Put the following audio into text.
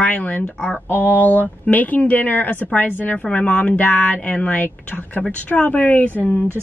Ryland are all making dinner, a surprise dinner for my mom and dad, and like chocolate covered strawberries and just